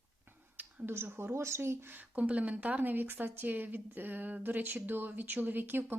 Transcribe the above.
Дуже хороший, комплементарний. Кстати, до речі, від чоловіків.